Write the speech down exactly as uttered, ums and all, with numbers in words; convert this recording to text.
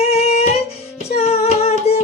চাঁদ।